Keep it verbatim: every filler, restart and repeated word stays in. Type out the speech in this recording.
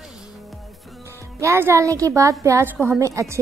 प्याज डालने के बाद प्याज को हमें अच्छे